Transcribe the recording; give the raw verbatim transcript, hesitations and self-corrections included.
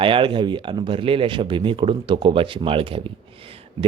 आयाळ घ्यावी आणि भरलेल्या अशा भीमेकडून तुकोबाची माळ घ्यावी.